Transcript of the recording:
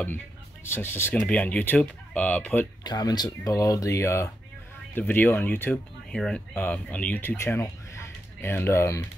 Since this is going to be on YouTube, put comments below the video on YouTube here on the YouTube channel, and.